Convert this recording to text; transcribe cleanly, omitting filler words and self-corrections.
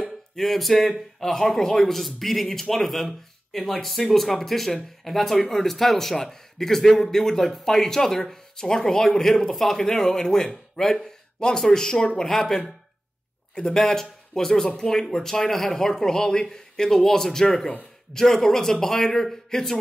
You know what I'm saying? Hardcore Holly was just beating each one of them in like singles competition, and that's how he earned his title shot, because they would like fight each other. So Hardcore Holly would hit him with a Falcon Arrow and win, right? Long story short, what happened in the match was there was a point where Chyna had Hardcore Holly in the walls of Jericho. Jericho runs up behind her, hits her